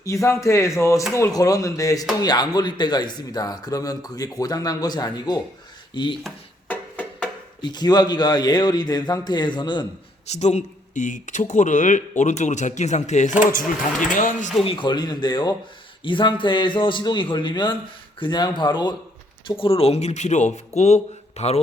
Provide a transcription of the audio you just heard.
이 상태에서 시동을 걸었는데 시동이 안 걸릴 때가 있습니다. 그러면 그게 고장난 것이 아니고 이 기화기가 예열이 된 상태에서는 이 초코를 오른쪽으로 제낀 상태에서 줄을 당기면 시동이 걸리는데요. 이 상태에서 시동이 걸리면 그냥 바로 초코를 옮길 필요 없고 바로